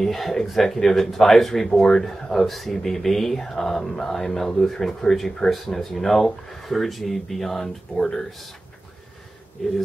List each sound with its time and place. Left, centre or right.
0.0 s speech: centre
8.3 s speech: centre
9.6 s speech: centre